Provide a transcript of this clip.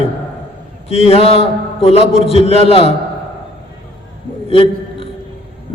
की ह्या कोल्हापूर जिल्ह्याला एक.